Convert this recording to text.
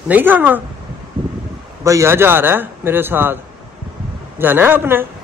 नहीं जाना? भैया जा रहा है मेरे साथ, जाना है आपने?